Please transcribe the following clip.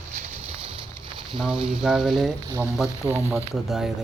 ನಾವು ಈಗಾಗಲೇ 9 9 ದಾಯದಲ್ಲಿ.